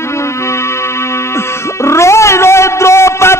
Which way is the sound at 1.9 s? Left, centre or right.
Left.